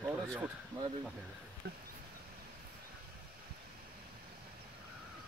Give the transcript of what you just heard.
Oh, dat is goed. Maar.